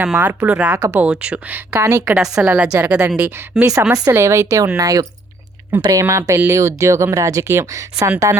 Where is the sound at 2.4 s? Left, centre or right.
Right.